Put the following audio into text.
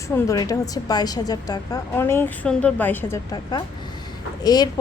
সুন্দর, এটা হচ্ছে 22,000 টাকা, অনেক সুন্দর, 22,000 টাকা। এর।